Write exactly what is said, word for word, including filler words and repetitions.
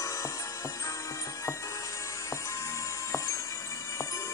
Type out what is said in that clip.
(no speech)